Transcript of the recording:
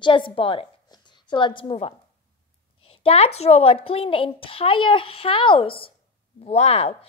Just bought it. So let's move on. Dad's robot cleaned the entire house. Wow.